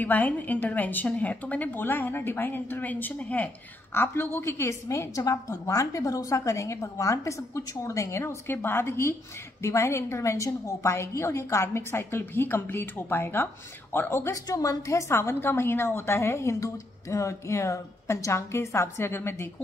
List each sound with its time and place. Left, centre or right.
0.0 s a woman's voice: left
3.9 s a woman's voice: left
14.5 s a woman's voice: left